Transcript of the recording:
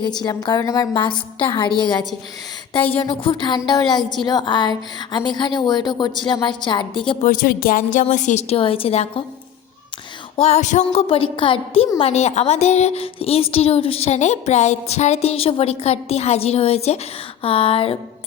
গেছিলাম, কারণ আমার মাস্কটা হারিয়ে গেছে, তাই জন্য খুব ঠান্ডাও লাগছিলো। আর আমি এখানে ওয়েটও করছিলাম, আর চারদিকে প্রচুর গ্যাঞ্জামও সৃষ্টি হয়েছে। দেখো, অসংখ্য পরীক্ষার্থী, মানে আমাদের ইনস্টিটিউশনে প্রায় 350 পরীক্ষার্থী হাজির হয়েছে। আর।